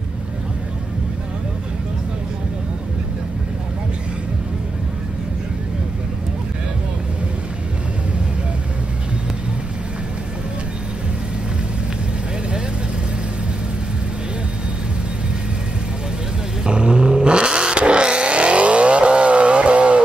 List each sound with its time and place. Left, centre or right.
16.6 s vehicle: right